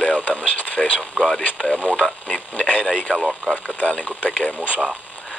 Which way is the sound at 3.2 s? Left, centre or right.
Centre.